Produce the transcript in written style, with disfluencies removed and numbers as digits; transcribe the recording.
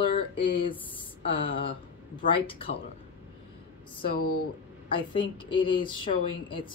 Is a bright color, so I think it is showing its